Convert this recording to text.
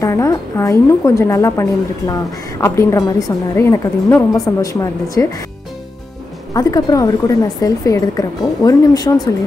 ஆனால் இன்னும் கொஞ்சம் நல்லா பண்ணியிருந்துருக்கலாம் அப்படின்ற மாதிரி சொன்னார். எனக்கு அது இன்னும் ரொம்ப சந்தோஷமாக இருந்துச்சு. அதுக்கப்புறம் அவர் கூட நான் செல்ஃபி எடுக்கிறப்போ ஒரு நிமிஷம்னு சொல்லி.